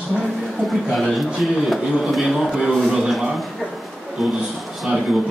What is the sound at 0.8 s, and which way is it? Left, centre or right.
A man's voice, centre.